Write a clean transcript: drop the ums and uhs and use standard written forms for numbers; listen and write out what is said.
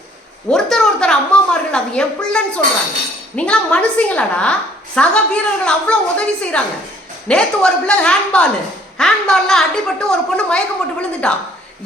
ஒருத்தர் ஒருத்தர் அம்மாமார்கள் அது என் பிள்ளைன்னு சொல்றாங்க. நீங்களாம் மனுஷங்களாடா? சக வீரர்கள் அவ்வளவு உதவி செய்யறாங்க. நேத்து ஒரு பிள்ளை ஹேண்ட்பால்ல அடிபட்டு ஒரு பொண்ணு மயக்கம் போட்டு விழுந்துட்டான்.